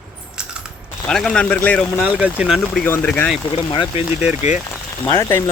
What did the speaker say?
வணக்கம் நண்பர்களே, ரொம்ப நாள் கழிச்சு நண்டு பிடிக்க வந்திருக்கேன். இப்போ கூட மழை பெஞ்சிட்டே இருக்குது. மழை டைமில்.